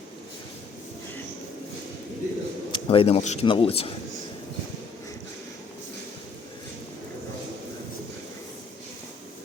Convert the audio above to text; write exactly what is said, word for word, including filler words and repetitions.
Вийдемо трошки на вулицю.